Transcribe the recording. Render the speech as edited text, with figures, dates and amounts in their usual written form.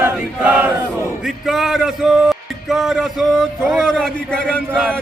धिक्कार असो, धिक्कार असो चोर अधिकाऱ्यांचा.